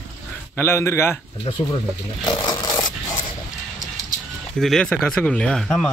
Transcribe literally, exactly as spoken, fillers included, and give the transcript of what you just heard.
நல்லா வந்திருக்கா? நல்லா சூப்பராக இருக்குங்க. இது லேசாக கசக்கும் இல்லையா? ஆமாம்.